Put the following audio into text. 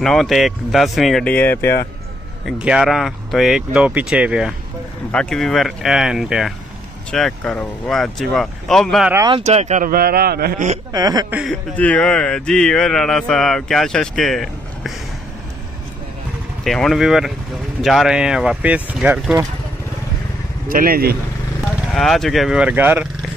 9 ते 1 10वीं गड्डी है पिया, 11 तो 1 2 पीछे पिया, बाकी व्यूअर एन पिया। चेक करो, वाह जी वाह। ओ मेहरान चेक कर, मेहरान जी। ओए जी ओए राणा साहब क्या शशके। ते हुन व्यूअर जा रहे हैं वापस घर को। चलें जी, आ चुके हैं व्यूअर घर।